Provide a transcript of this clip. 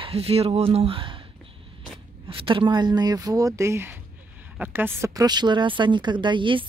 В Верону, в термальные воды. Оказывается, в прошлый раз они когда ездили,